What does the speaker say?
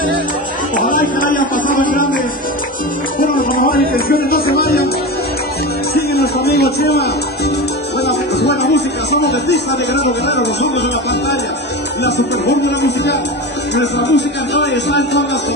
Ojalá y que la hayan pasado en grande. Fueron nuestras mejores intenciones, no se vayan. Siguen nuestro amigo Chema. Buena, buena música, somos de Tixtla de Guerrero Guerrero, los hombres de la pantalla. La super fórmula musical. Nuestra música entrada y está en todas las.